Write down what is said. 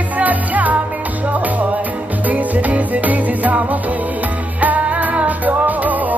It's a charming joy. This is how I play.